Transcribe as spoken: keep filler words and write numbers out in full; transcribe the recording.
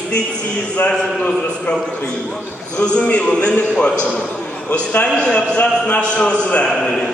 Юстиції західного зразка в Україні. Зрозуміло, ми не хочемо. Останній абзац нашого звернення.